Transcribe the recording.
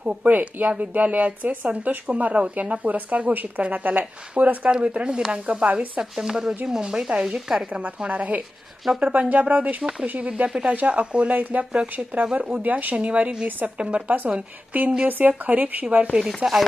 भोपळे या विद्यालयाचे संतोष कुमार राऊत यांना पुरस्कार घोषित करण्यात आलाय. पुरस्कार वितरण दिनांक 22 सप्टेंबर रोजी मुंबईत आयोजित कार्यक्रमात होणार आहे. डॉक्टर पंजाबराव देशमुख कृषी विद्यापीठाच्या अकोला इथल्या प्रक्षेत्रावर उद्या शनिवारी 20 सप्टेंबरपासून 3 दिवसीय खरीप शिवार फेरीचं आयोजन.